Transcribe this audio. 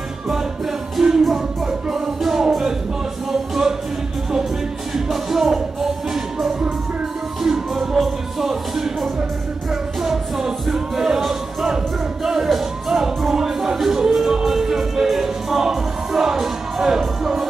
Balle perdue, pas de Laisse pas, je m'en colle, tu risques de tomber dessus. D'aplomb, on vit dans ce pays dessus. Un monde sans censure, sans surveillance, sans surveillance, sans nous les adultes sont à surveiller.